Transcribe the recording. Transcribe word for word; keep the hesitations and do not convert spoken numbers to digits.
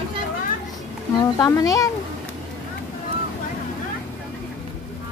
Oh, tama na yan.